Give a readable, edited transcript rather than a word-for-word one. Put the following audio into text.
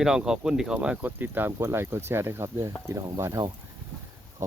พี่น้องขอบคุณที่เขามากดติดตามกดไลค์กดแชร์ด้วยครับเด้อพี่น้องบ้านเฮา